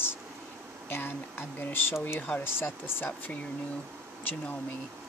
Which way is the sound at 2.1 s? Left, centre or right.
Centre.